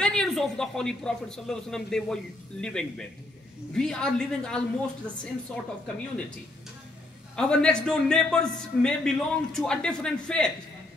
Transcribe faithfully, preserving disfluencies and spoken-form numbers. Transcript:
Companions of the Holy Prophet ﷺ, they were living with. We are living almost the same sort of community. Our next door neighbors may belong to a different faith.